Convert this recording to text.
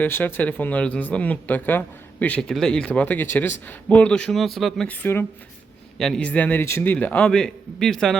Arkadaşlar, telefonla aradığınızda mutlaka bir şekilde irtibata geçeriz. Bu arada şunu hatırlatmak istiyorum. Yani izleyenler için değil de abi bir tane.